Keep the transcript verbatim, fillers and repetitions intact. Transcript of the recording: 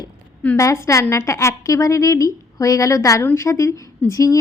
ব্যাস, রান্নাটা একেবারে রেডি হয়ে গেল দারুণ স্বাদের ঝিঙে।